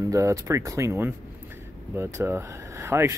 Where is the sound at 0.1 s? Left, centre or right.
Right.